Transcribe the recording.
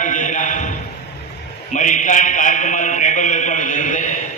చెప్పిన మరి ఇట్లాంటి కార్యక్రమాలు ట్రైబల్ వెల్ఫేర్ జరుగుతాయి.